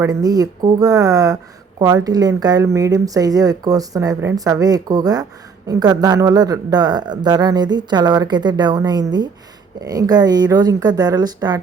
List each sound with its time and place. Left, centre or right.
0.0 s speech: centre